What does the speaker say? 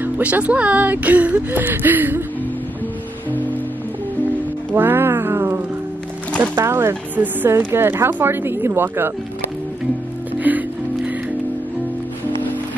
Wish us luck! Wow, the balance is so good. How far do you think you can walk up?